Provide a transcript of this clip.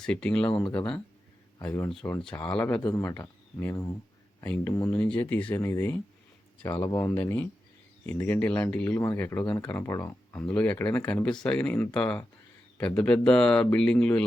సెట్టింగ్లా ఉంది కదా, అదిగోండి చూడండి, చాలా పెద్దదన్నమాట. నేను ఆ ఇంటి ముందు నుంచే తీసాను ఇది, చాలా బాగుందని. ఎందుకంటే ఇలాంటి ఇల్లులు మనకి ఎక్కడో కానీ కనపడవు. అందులో ఎక్కడైనా కనిపిస్తాయి కానీ ఇంత పెద్ద పెద్ద బిల్డింగ్లు.